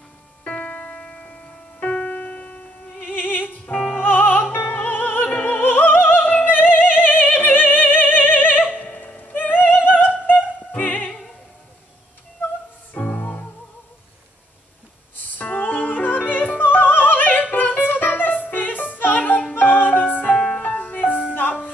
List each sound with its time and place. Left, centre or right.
0.5 s music: left
3.0 s music: left
4.0 s opera: left
6.9 s music: left
8.7 s opera: left
12.9 s music: left
15.3 s music: left
20.2 s music: centre
20.6 s music: left